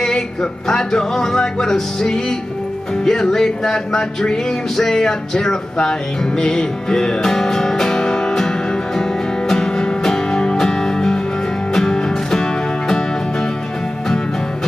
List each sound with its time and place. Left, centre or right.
0.0 s music: centre